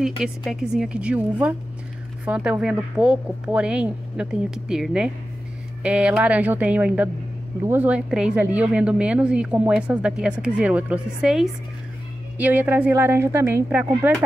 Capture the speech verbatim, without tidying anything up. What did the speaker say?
Esse packzinho aqui de uva. Fanta eu vendo pouco, porém eu tenho que ter, né? É, laranja eu tenho ainda duas ou três ali, eu vendo menos. E como essas daqui, essa aqui zerou, eu trouxe seis. E eu ia trazer laranja também pra completar.